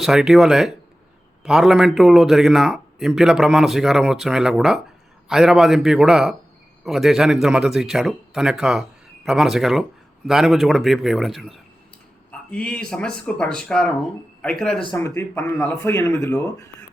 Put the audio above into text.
Sir, ఇటీవలే పార్లమెంటులో జరిగిన ఎంపీల ప్రమాణ స్వీకారోత్సవంలో కూడా హైదరాబాద్ ఎంపీ కూడా ఒక దేశానికి ఇద్దరు మద్దతు ఇచ్చాడు తన యొక్క ప్రమాణ స్వీకారంలో. దాని గురించి కూడా బ్రీఫ్గా వివరించండి సార్. ఈ సమస్యకు పరిష్కారం ఐక్యరాజ్య సమితి 1948లో.